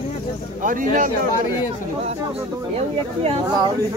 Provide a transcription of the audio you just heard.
Original.